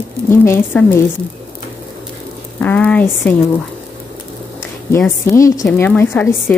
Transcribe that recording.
Imensa mesmo. Ai, Senhor. E assim que a minha mãe faleceu.